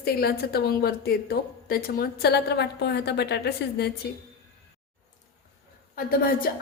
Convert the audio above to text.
तेलाचा तवंग वरती येतो, त्याच्यामुळे चला तर वाट पाहूया आता बटाटा शिजण्याची. आता भाजी.